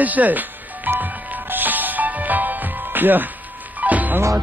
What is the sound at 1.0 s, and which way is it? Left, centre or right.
Music, right.